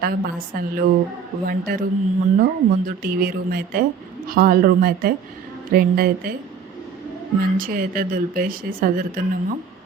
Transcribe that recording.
బాసన్లు, వంట రూమ్ను ముందు TV room అయితే, హాల్ రూమ్ అయితే రెండైతే మంచిగా అయితే దులిపేసి సదురుతున్నాము.